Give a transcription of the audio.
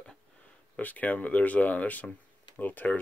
There's some little tears.